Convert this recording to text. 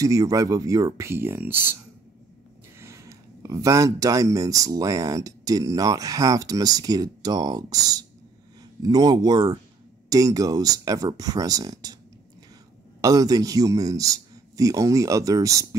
To the arrival of Europeans, Van Diemen's Land did not have domesticated dogs, nor were dingoes ever present. Other than humans, the only other